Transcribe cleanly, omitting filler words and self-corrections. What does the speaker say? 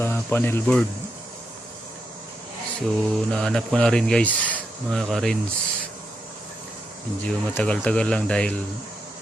Panel board. So nahanap ko na rin guys, mga karins. Medyo matagal-tagal lang dahil